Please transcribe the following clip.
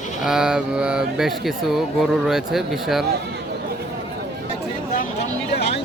বেশ কিছু গরু রয়েছে বিশাল।